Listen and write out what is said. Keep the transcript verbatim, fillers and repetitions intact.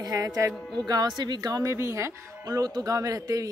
हैं, चाहे वो गांव से भी, गांव में भी हैं, उन लोग तो गांव में रहते भी।